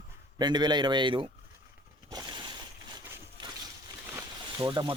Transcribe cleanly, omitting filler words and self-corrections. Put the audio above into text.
2025. తోట.